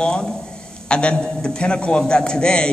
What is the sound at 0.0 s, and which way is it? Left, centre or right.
A man's voice, centre.